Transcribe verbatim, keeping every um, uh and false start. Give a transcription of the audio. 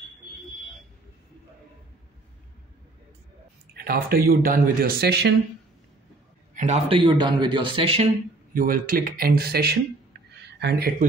And after you're done with your session, and after you're done with your session, you will click end session, and it will